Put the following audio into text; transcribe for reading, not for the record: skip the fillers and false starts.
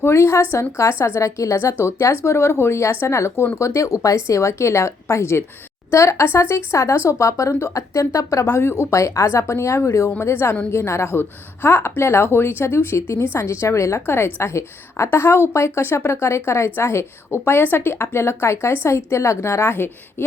होळी हा सण का साजरा केला जातो, त्याचबरोबर होळी या सणाला कोणकोणते उपाय सेवा केल्या पाहिजेत, तर असाच एक साधा सोपा परंतु अत्यंत प्रभावी उपाय आज आपण या व्हिडिओमध्ये जाणून घेणार आहोत. हा आपल्याला होळीच्या दिवशी तिन्ही सांजेच्या वेळेला करायचा आहे. आता हा उपाय कशा प्रकारे करायचा आहे, उपायासाठी आपल्याला काय काय साहित्य लागणार आहे.